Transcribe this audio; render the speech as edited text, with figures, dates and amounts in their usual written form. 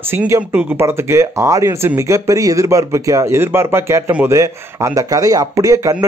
சிங்கம் 2 படத்துக்கு ஆடியன்ஸ் மிகப்பெரிய எதிர்பார்ப்பாக கேட்டபோது அந்த கதையை அப்படியே கன்வெர்ட்.